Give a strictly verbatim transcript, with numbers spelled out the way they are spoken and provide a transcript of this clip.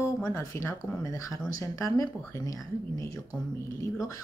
Bueno, al final, como me dejaron sentarme, pues genial, vine yo con mi libro.